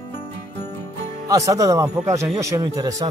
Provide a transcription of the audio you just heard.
A sada da vam pokažem još jednu interesantnu